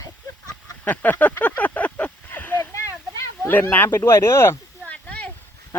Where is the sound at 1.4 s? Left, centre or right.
Left.